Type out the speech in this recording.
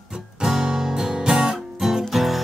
(no speech)